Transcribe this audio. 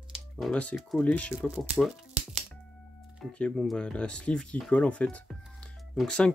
Alors là c'est collé, je sais pas pourquoi. Ok, bon bah la sleeve qui colle en fait. Donc 5